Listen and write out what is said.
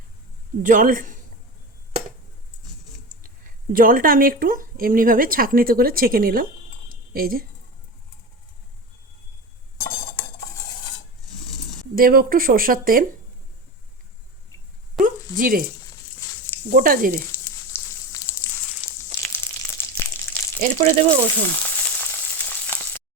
জলটা আমি একটু এমনিভাবে ছাঁকনিতে করে ছেঁকে নিলাম। এই যে দেবো একটু সরষার তেল, একটু জিরে, গোটা জিরে। এরপরে দেবো রসুন।